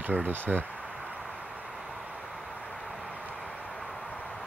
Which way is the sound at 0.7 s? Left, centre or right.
Centre.